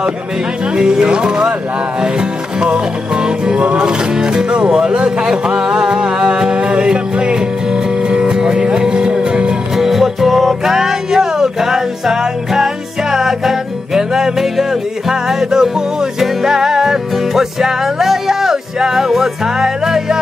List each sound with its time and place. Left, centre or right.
0.7 s speech: right
2.6 s speech: right
6.6 s music: right
9.8 s music: centre
13.9 s music: centre